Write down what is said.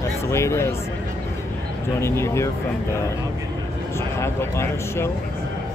That's the way it is. Joining you here from the Chicago Auto Show.